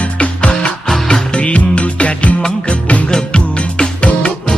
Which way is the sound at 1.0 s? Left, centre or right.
Left.